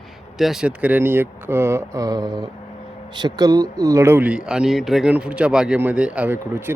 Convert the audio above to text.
त्या शेतकऱ्यांनी एक शकल लढवली आणि ड्रॅगन फ्रूटच्या बागेमध्ये ॲव्होकॅडोची.